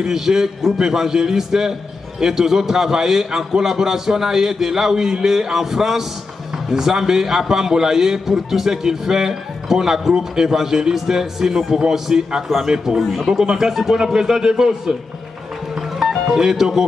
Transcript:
Diriger groupe évangéliste et toujours travailler en collaboration na ye de là où il est en France. Nzambe apambola ye pour tout ce qu'il fait pour notre groupe évangéliste. Si nous pouvons aussi acclamer pour lui. Maboko makasi mpona président Devos. Et toko.